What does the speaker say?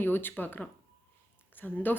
யோசிச்சு பார்க்குறான். சந்தோஷம்.